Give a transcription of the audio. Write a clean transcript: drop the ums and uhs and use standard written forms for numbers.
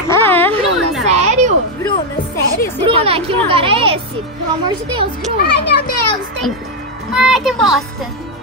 É. Bruna, sério? Bruna, sério? Bruna, que lugar é esse? Pelo amor de Deus, Bruna. Ai, meu Deus, tem... Ai, tem bosta.